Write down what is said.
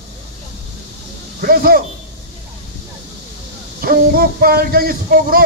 그래서 종북 빨갱이 수법으로.